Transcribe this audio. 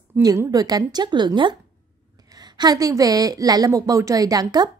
những đôi cánh chất lượng nhất. Hàng tiền vệ lại là một bầu trời đẳng cấp.